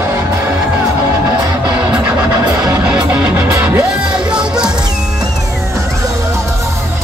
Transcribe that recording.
Yeah, y'all ready?